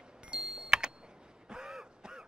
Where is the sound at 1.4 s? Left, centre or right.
Centre.